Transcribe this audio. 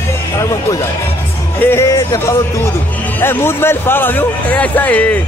Fala alguma coisa. Eita, falou tudo. É mudo, mas ele fala, viu? É isso aí.